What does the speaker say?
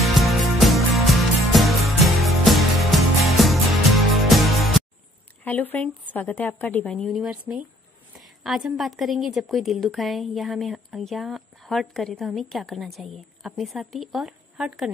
Hello friends, स्वागत है आपका डिवाइन यूनिवर्स में। आज हम बात करेंगे जब कोई दिल दुखाए या हमें या हर्ट करे तो हमें क्या करना चाहिए, अपने साथ भी और हर्ट करने।